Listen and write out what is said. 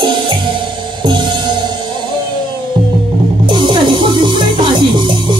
但是发生啥代志？